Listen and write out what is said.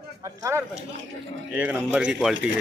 18 रुपये। एक नंबर की क्वालिटी है।